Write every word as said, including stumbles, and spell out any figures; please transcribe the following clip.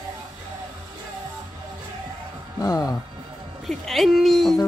No. Pick any.